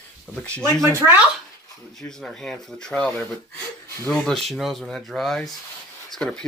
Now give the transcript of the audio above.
But look, she's Like my trowel? She's using her hand for the trowel there, but little does she knows when that dries, it's going to peel.